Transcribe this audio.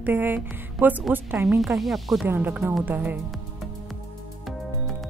हैं, बस उस टाइमिंग का ही आपको ध्यान रखना होता है।